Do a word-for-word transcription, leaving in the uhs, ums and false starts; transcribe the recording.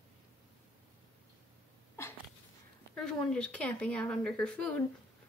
There's one just camping out under her food.